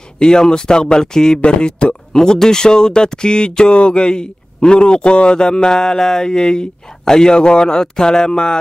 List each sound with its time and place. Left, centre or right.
0.2 s speech: centre
2.1 s speech: centre